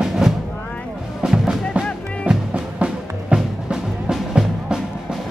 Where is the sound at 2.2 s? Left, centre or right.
Centre.